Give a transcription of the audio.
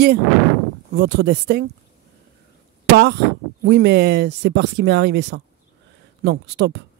Votre destin par « oui, mais c'est parce qu'il m'est arrivé ça ». Non, stop.